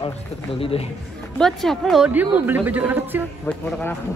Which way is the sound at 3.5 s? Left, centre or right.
Centre.